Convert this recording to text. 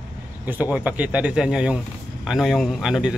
Gusto ko ipakita din sa inyo yung ano dito.